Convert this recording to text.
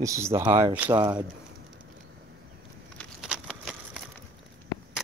This is the higher side.